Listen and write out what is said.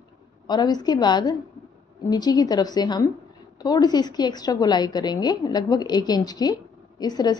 और अब इसके बाद नीचे की तरफ से हम थोड़ी सी इसकी एक्स्ट्रा गोलाई करेंगे, लगभग 1 इंच की। इस तरह।